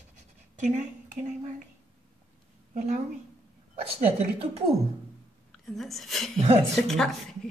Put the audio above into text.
Can I, Marley? You allow me? What's that, a little poo? And that's the cat food.